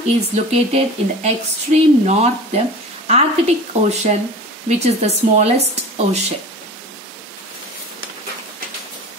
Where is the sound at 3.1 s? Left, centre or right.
Right.